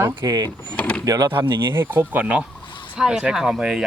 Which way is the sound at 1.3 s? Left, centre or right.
Right.